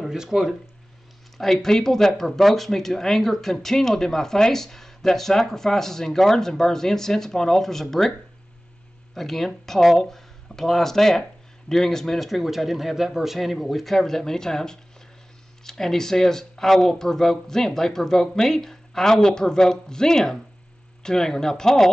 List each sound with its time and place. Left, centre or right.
0.0 s speech: centre
1.4 s speech: centre
9.1 s speech: centre